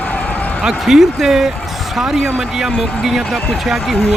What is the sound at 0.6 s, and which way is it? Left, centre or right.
Speech, centre.